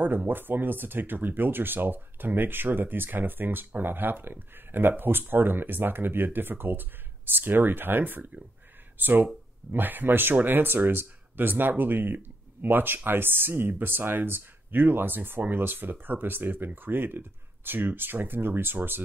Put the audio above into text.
What formulas to take to rebuild yourself to make sure that these kind of things are not happening and that postpartum is not going to be a difficult, scary time for you. So my short answer is there's not really much I see besides utilizing formulas for the purpose they've been created to strengthen your resources.